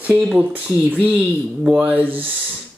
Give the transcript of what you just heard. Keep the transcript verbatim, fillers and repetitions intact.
Cable T V was